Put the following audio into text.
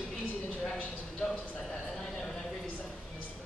Repeated interactions with doctors like that, and I know, and I really suffer from this.